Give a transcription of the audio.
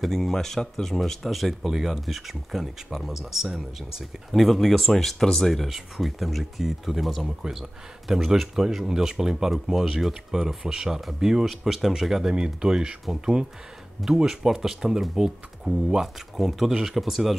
Bocadinho mais chatas, mas dá jeito para ligar discos mecânicos, para armazenar cenas e não sei o quê. A nível de ligações traseiras, temos aqui tudo e mais alguma coisa. Temos dois botões, um deles para limpar o CMOS e outro para flashar a BIOS. Depois temos HDMI 2.1, duas portas Thunderbolt 4 com todas as capacidades.